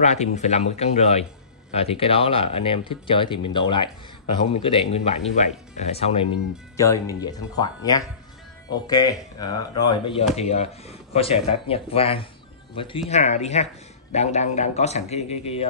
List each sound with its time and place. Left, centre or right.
0.0 s speech: left